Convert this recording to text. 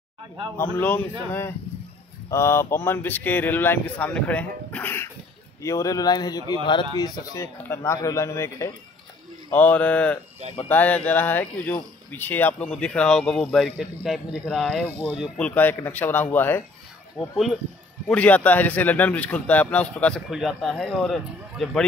हम लोग इस समय पाम्बन ब्रिज के रेलवे लाइन के सामने खड़े हैं। ये वो रेलवे लाइन है जो कि भारत की सबसे खतरनाक रेलवे लाइन में एक है। और बताया जा रहा है कि जो पीछे आप लोगों को दिख रहा होगा वो बैरिकेडिंग टाइप में दिख रहा है, वो जो पुल का एक नक्शा बना हुआ है वो पुल उड़ जाता है, जैसे लंदन ब्रिज खुलता है अपना, उस प्रकार से खुल जाता है। और जब बड़ी